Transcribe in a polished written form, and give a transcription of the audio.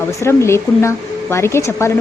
అవసరం లేకున్నా వారికే చెప్పాలను.